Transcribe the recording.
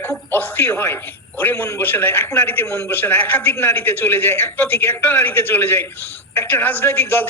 খুব অস্থির হয়, ঘরে মন বসে না, এক নারীতে মন বসে না, একাধিক নারীতে চলে যায়, একটা থেকে একটা নারীতে চলে যায়, একটা রাজনৈতিক দল।